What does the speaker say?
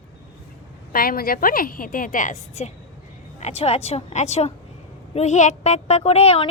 পায়ে মোজা পরে হেঁটে হেঁটে আসছে। আছো আছো আছো রুহি, এক পা এক পা করে।